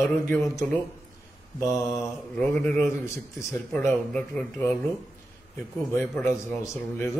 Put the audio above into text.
ఆరోగ్యవంతులు, మా రోగనిరోధక శక్తి సరిపడా ఉన్నటువంటి వాళ్ళు ఎక్కువ భయపడాల్సిన అవసరం లేదు.